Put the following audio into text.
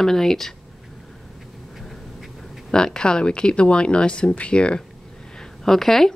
That colour. We keep the white nice and pure. Okay?